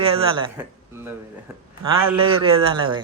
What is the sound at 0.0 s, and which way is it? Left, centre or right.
A man's voice, centre.